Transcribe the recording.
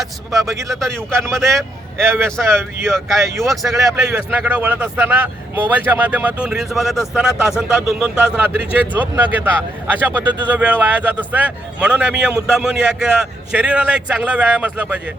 आज बघितलं तर युवकांमध्ये काय युवक सगळे आपल्या व्यसनाकडे वळत असताना, मोबाईलच्या माध्यमातून रील्स बघत असताना तासन तास, दोन दोन तास रात्रीचे झोप न घेता अशा पद्धतीचा वेळ वाया जात असतंय. म्हणून आम्ही या मुद्दा म्हणून या शरीराला एक चांगला व्यायाम असला पाहिजे.